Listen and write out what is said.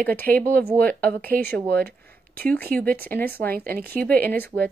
Make a table of wood of acacia wood, 2 cubits in its length and a cubit in its width.